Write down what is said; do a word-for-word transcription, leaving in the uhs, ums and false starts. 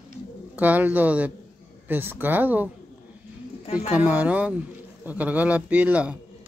Caldo de pescado y camarón. Para cargar la pila.